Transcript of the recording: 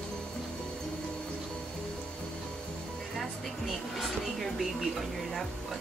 The last technique is lay your baby on your lap.